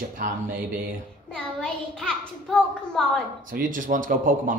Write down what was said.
Japan, maybe. No, where you catch a Pokemon. So you just want to go Pokemon